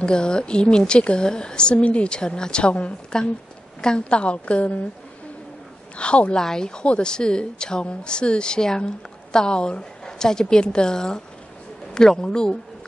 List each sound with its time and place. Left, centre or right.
0.0 s a woman's voice: left
3.1 s a woman's voice: left
4.2 s a woman's voice: left
5.9 s a woman's voice: left
6.3 s a woman's voice: left
6.7 s a woman's voice: left